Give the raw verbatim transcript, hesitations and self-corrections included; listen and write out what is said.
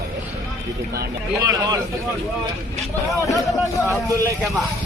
Abdul.